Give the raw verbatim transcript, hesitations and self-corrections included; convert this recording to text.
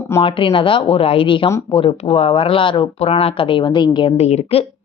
மாற்றினதா ஒரு ஐதீகம், ஒரு வரலாறு புராண கதை வந்து இங்கேருந்து இருக்குது.